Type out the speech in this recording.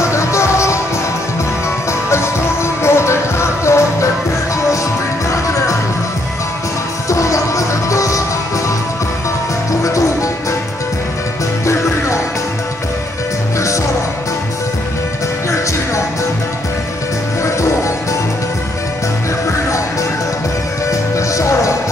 Estoy rodeado de viejos vinagres. Toda la juventud divino tesoro y el chino. Juventud divino tesoro.